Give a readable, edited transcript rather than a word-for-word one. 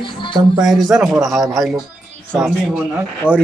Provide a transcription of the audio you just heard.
Comparison हो रहा है भाई लोग। स्वामी हो ना। और।